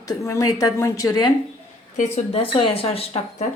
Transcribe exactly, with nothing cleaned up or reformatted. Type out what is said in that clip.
मिळतात मंचुरियन, ते सुद्धा सोया सॉस टाकतात.